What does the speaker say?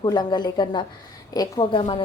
అనుకూలంగా లేకన్నా ఎక్కువగా మన.